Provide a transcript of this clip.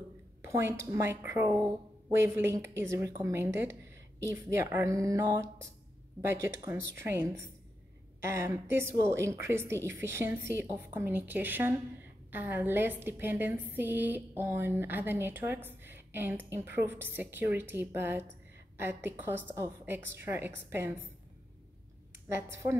Point microwave link is recommended if there are not budget constraints. This will increase the efficiency of communication, less dependency on other networks, and improved security, but at the cost of extra expense. That's for now.